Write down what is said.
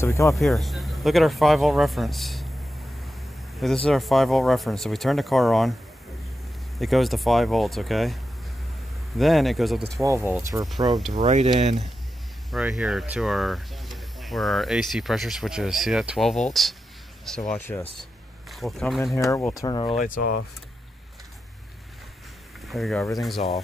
So we come up here, look at our 5 volt reference. This is our 5 volt reference. So we turn the car on, it goes to 5 volts, okay? Then it goes up to 12 volts. We're probed right in, right here to where our AC pressure switch is. See that 12 volts? So watch this. We'll come in here, we'll turn our lights off. There we go, everything's off.